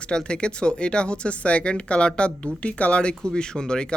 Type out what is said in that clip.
Textile থেকে। So এটা হচ্ছে সেকেন্ড কালারটা, দুটি কালারই খুবই সুন্দর। এই।